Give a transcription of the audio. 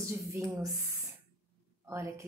De vinhos. Olha que